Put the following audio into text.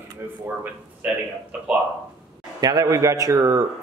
Move forward with setting up the plotter. Now that we've got your